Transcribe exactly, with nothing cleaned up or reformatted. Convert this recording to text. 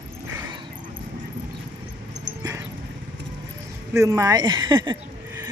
ลืมไม้